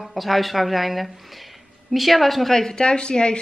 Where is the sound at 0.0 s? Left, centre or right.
Centre.